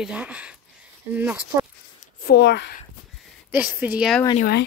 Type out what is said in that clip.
That, and that's probably for this video anyway.